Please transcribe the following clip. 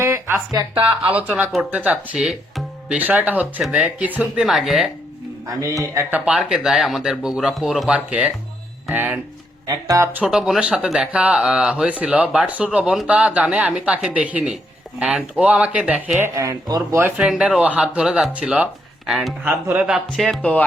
আজকে একটা আলোচনা করতে চাচ্ছি। বিষয়টা হচ্ছে যে কিছুদিন আগে আমি একটা পার্কে যাই, আমাদের বগুড়া পৌর পার্কে, এন্ড একটা ছোট বোনের সাথে দেখা হয়েছিল। বাট ছোট বোনটা জানে আমি তাকে দেখিনি, এন্ড ও আমাকে দেখে, এন্ড ওর বয়ফ্রেন্ডের ও হাত ধরে যাচ্ছিল, এন্ড হাত ধরে যাচ্ছে। তো।